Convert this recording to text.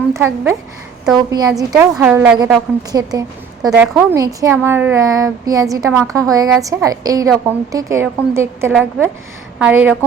থাকবে, তো পেঁয়াজিটাও ভালো লাগে তখন খেতে। তো দেখো মেখে আমার পেঁয়াজিটা মাখা হয়ে গেছে। আর এই রকম ঠিক এরকম দেখতে লাগবে। আর এরকম।